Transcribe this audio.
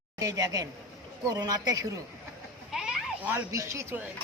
এই দেখেন করোনাতে শুরু, অল বিশ্বে।